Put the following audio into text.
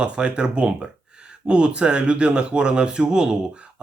Fighter Bomber. Ну, це людина хвора на всю голову.